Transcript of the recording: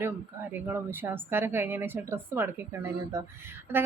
കാര്യങ്ങളും ഇശാ നിസ്കാരം കഴിഞ്ഞതിന് ശേഷം ഡ്രസ്സ് മടക്കി വെക്കണേന് കേട്ടോ. അതൊക്കെ.